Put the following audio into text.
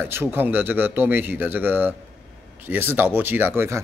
触控的这个多媒体的这个也是导播机啦，各位看。